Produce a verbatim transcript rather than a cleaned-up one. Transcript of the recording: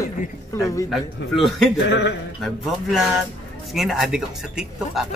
Nag, nag fluid. Nagba-vlog. Tapos ngayon, na-addict ako sa TikTok.